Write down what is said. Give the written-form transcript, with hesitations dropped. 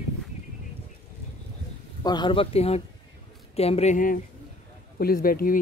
और हर वक्त यहाँ कैमरे हैं, पुलिस बैठी हुई।